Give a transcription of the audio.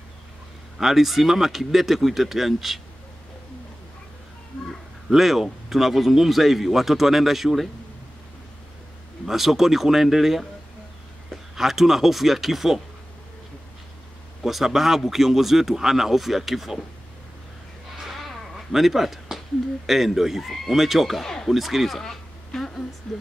Alisimama kidete kuitetea nchi. Leo tunavyozungumza hivi, watoto wanaenda shule, masokoni kunaendelea, hatuna hofu ya kifo kwa sababu kiongozi wetu hana hofu ya kifo. Manipata? Ndio hivyo. Umechoka kunisikiliza?